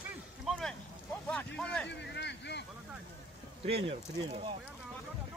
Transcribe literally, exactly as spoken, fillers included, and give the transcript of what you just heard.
Тренер, тренер.